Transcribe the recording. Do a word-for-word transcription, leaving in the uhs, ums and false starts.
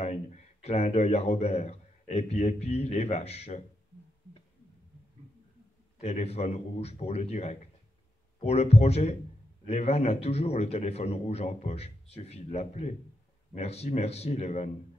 Clin d'œil à Robert. Et puis, et puis, les vaches. Téléphone rouge pour le direct. Pour le projet, Levan a toujours le téléphone rouge en poche. Suffit de l'appeler. Merci, merci, Levan.